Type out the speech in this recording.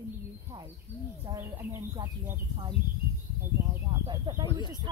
In the UK. So, and then gradually over time they died out. But they were just.